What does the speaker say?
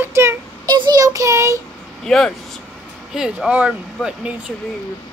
Doctor, is he okay? Yes, his arm but needs to be.